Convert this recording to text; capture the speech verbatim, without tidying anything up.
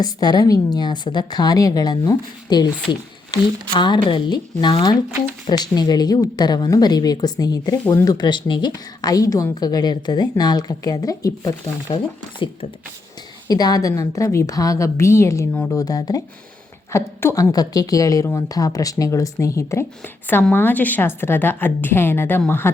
ಸ್ತರವಿನ್ಯಾಸದ ಕಾರ್ಯಗಳನ್ನು ತಿಳಿಸಿ. ಈ ಆರರಲ್ಲಿ ನಾಲ್ಕು ಪ್ರಶ್ನೆಗಳಿಗೆ ಉತ್ತರವನ್ನು ಬರೀಬೇಕು ಸ್ನೇಹಿತರೆ. ಒಂದು ಪ್ರಶ್ನೆಗೆ ಐದು ಅಂಕಗಳಿರ್ತದೆ, ನಾಲ್ಕಕ್ಕೆ ಆದರೆ ಇಪ್ಪತ್ತು ಅಂಕಗೆ ಸಿಗ್ತದೆ. ಇದಾದ ನಂತರ ವಿಭಾಗ ಬಿಯಲ್ಲಿ ನೋಡೋದಾದರೆ ಹತ್ತು ಅಂಕಕ್ಕೆ ಕೇಳಿರುವಂತಹ ಪ್ರಶ್ನೆಗಳು ಸ್ನೇಹಿತರೆ. ಸಮಾಜಶಾಸ್ತ್ರದ ಅಧ್ಯಯನದ ಮಹತ್ವ.